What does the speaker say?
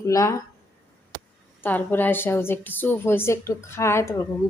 তারপরে আইসা যে একটু চুপ হয়েছে, একটু খায়, তারপর ঘুম।